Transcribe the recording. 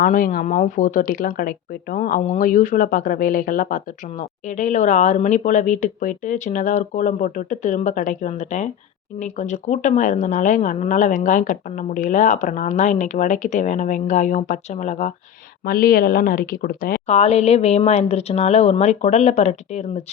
நானும் எங்கள் அம்மாவும் 4:30க்கெலாம் கடைக்கு போயிட்டோம். அவங்கவுங்க யூஸ்வலாக பார்க்குற வேலைகள்லாம் பார்த்துட்ருந்தோம். இடையில ஒரு 6 மணி போல் வீட்டுக்கு போயிட்டு சின்னதாக ஒரு கோலம் போட்டுவிட்டு திரும்ப கடைக்கு வந்துட்டேன். இன்றைக்கி கொஞ்சம் கூட்டமாக இருந்தனால எங்கள் அண்ணனால் வெங்காயம் கட் பண்ண முடியல. அப்புறம் நான் தான் இன்றைக்கி வடைக்கு தேவையான வெங்காயம், பச்சை மிளகா, மல்லி இலைலாம் நறுக்கி கொடுத்தேன். காலையிலே வேகமாக எழுந்திரிச்சனால ஒரு மாதிரி குடல்ல பரட்டிகிட்டே இருந்துச்சு.